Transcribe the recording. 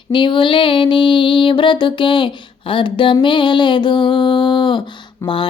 నీవు లేని బ్రతుకే అర్థమే లేదు. మా.